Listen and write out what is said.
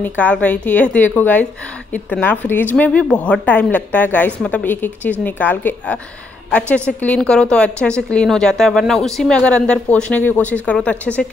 निकाल रही थी। ये देखो गाइस, इतना फ्रिज में भी बहुत टाइम लगता है गाइस, मतलब एक एक चीज़ निकाल के अच्छे से क्लीन करो तो अच्छे से क्लीन हो जाता है, वरना उसी में अगर अंदर पोंछने की कोशिश करो तो अच्छे से।